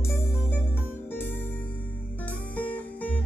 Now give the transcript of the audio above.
(no speech)